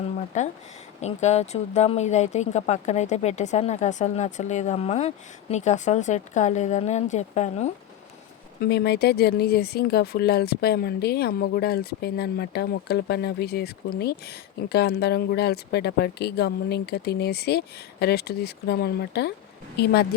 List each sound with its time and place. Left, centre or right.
0.3 s speech: left
8.6 s speech: left